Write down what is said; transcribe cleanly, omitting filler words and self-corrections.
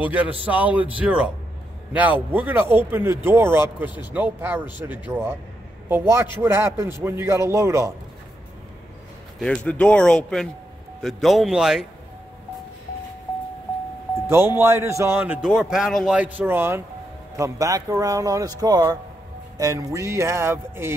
We'll get a solid zero. Now, we're going to open the door up because there's no parasitic draw, but watch what happens when you got a load on. There's the door open, the dome light. The dome light is on, the door panel lights are on. Come back around on his car, and we have a